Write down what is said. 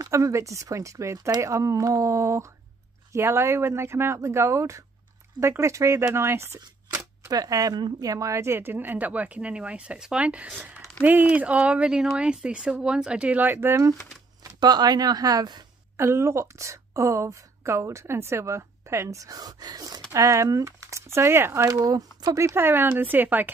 I'm a bit disappointed with. They are more yellow when they come out than gold. They're glittery, they're nice, but yeah, my idea didn't end up working anyway, so it's fine. These are really nice, these silver ones. I do like them, but I now have a lot of gold and silver pens. So yeah, I will probably play around and see if I